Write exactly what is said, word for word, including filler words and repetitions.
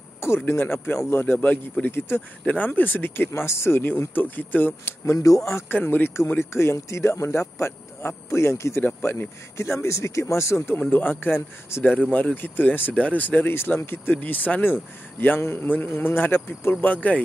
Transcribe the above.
Bersyukur dengan apa yang Allah dah bagi pada kita dan ambil sedikit masa ni untuk kita mendoakan mereka-mereka yang tidak mendapat apa yang kita dapat ni. Kita ambil sedikit masa untuk mendoakan saudara mara kita, ya, saudara-saudara Islam kita di sana yang menghadapi pelbagai.